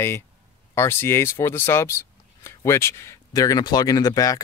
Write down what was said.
RCAs for the subs, which they're going to plug into the back.